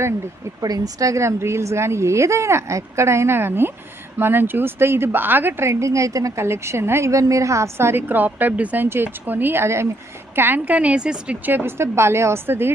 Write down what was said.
అండి. ఇప్పుడు Instagram reels కానీ ఏదైనా ఎక్కడైనా కానీ మనం చూస్తే ఇది బాగా ట్రెండింగ్ అవుతున్న కలెక్షన్. ఈవెన్ మీరు half sorry crop type design చేయించుకొని, అదే I mean can can వేసి స్టిచ్ చేపిస్తే భలే వస్తుంది.